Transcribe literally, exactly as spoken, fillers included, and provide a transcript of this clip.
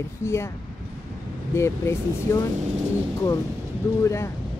Energía, de precisión y cordura.